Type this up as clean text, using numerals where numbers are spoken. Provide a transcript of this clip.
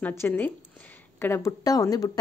నచ్చింది. ఇక్కడ బుట్ట ఉంది, బుట్ట.